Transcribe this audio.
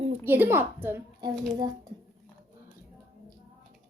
7 mi attın? Evet, 7 attım.